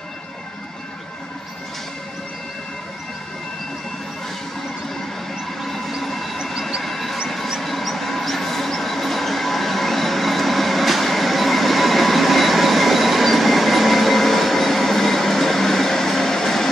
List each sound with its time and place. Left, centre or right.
5.6 s train: centre
6.8 s a sound: centre
7.4 s train: centre